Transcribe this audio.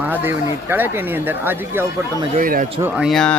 મહાદેવની તળેટીની અંદર આ જગ્યા ઉપર તમે જોઈ રહ્યા છો અહીંયા.